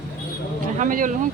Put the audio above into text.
સામે જો હું.